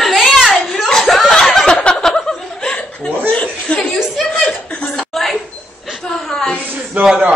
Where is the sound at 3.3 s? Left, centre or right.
Left.